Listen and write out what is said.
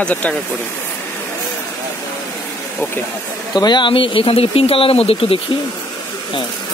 1000 টাকা করে। ওকে, তো ভাইয়া আমি এখান থেকে পিঙ্ক কালারের মধ্যে একটু দেখি। হ্যাঁ।